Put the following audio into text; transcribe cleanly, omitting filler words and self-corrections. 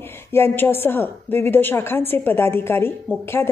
यांच्यासह विविध शाखांचे पदाधिकारी, मुख्याध्यापक.